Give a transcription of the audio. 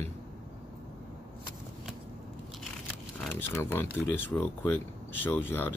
I'm just gonna run through this real quick. Shows you how the